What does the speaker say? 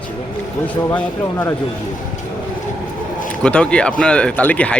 ছিল, ওই শোভাযাত্রা ওনারা যোগ দিয়েছে। কোথাও কি আপনার তাহলে কি হাই